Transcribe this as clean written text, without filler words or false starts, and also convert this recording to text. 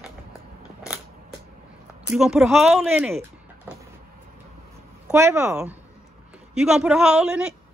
You gonna put a hole in it. Quavo, you gonna put a hole in it?